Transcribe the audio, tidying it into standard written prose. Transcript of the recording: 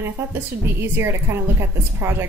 And I thought this would be easier to kind of look at this project.